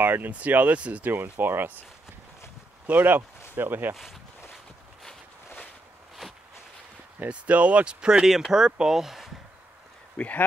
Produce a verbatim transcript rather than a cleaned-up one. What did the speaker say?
Garden and see how this is doing for us. Pluto, stay over here. It still looks pretty and purple. We have.